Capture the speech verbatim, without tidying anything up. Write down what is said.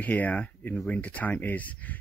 Here in winter time is.